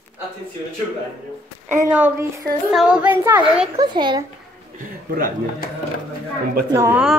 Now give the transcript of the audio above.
Attenzione, c'è un ragno. Eh no, ho visto, stavo pensando che cos'era. Un ragno. Un battaglia. No.